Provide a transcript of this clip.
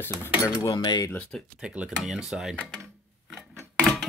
This is very well made. Let's take a look at the inside.